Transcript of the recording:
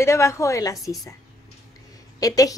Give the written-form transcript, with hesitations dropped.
Debajo de la sisa. He tejido.